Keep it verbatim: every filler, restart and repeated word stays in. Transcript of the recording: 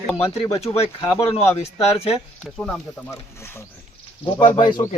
મંત્રી બચુભાઈ ખાબડનો આ વિસ્તાર છે. શું નામ છે તમારું? ગોપાલભાઈ. શું?